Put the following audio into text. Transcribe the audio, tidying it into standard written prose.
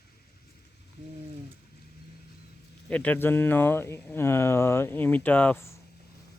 এটার জন্য ইমিটাফ।